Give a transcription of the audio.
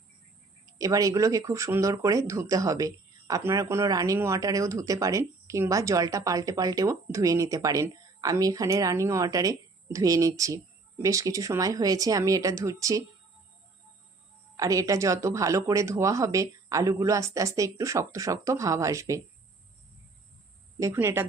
এবার এগুলোকে খুব সুন্দর করে ধুতে হবে। আপনারা কোনো রানিং ওয়াটারেও ধুতে পারেন কিংবা জলটা পাল্টে পাল্টেও ধুয়ে নিতে পারেন। আমি এখানে রানিং ওয়াটারে ধুয়ে নিচ্ছি। বেশ কিছু সময় হয়েছে আমি এটা ধুচ্ছি। আর এটা যত ভালো করে ধোয়া হবে, আলুগুলো আস্তে আস্তে একটু শক্ত শক্ত ভাব আসবে। দেখুন, এটা।